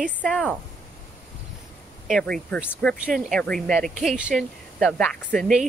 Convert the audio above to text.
Sell. Every prescription, every medication, the vaccination.